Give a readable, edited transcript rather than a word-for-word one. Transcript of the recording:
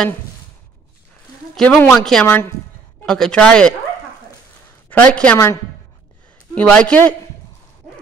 Give him one, Cameron. Okay, try it. Try it, Cameron. You like it?